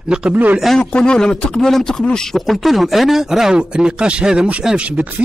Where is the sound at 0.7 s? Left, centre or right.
Centre.